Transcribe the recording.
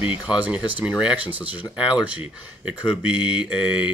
Be causing a histamine reaction, such as an allergy. It could be a